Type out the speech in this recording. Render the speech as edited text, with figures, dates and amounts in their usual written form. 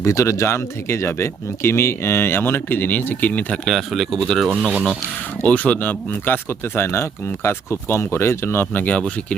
ভিতরে জার্ম থেকে যাবে। কৃমি এমন একটি জিনিস যে কৃমি থাকলে আসলে কবুতরের অন্য কোনো ঔষধ কাজ করতে চায় না, কাজ খুব কম করে। এর জন্য আপনাকে অবশ্যই কৃমি।